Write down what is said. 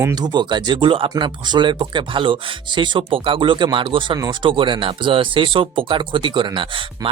বন্ধু পোকা যেগুলো আপনার ফসলের পক্ষে ভালো, সেই সব পোকাগুলোকে মার্গোসা নষ্ট করে না, সেই সব পোকার ক্ষতি করে না।